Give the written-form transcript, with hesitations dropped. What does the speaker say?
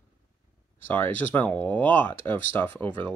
Sorry, it's just been a lot of stuff over the